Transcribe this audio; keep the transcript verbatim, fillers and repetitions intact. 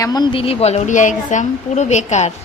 কেমন দিলি বল ওড়িয়া এক্সাম? পুরো বেকার।